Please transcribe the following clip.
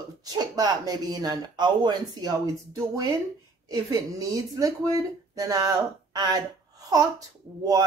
Check back maybe in an hour and see how it's doing. If it needs liquid, then I'll add hot water.